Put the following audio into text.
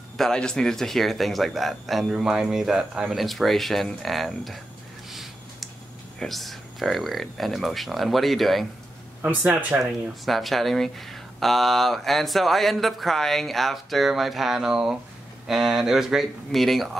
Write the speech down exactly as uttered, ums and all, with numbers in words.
That I just needed to hear things like that and remind me that I'm an inspiration, and it was very weird and emotional. And what are you doing? I'm Snapchatting you. Snapchatting me? Uh, and so I ended up crying after my panel, and it was great meeting.